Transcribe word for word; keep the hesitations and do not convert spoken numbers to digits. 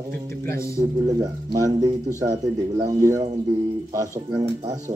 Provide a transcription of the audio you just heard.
fifty plus. Nagbubulaga. Monday to Saturday, wala akong ginawa kundi pasok na ng pasok.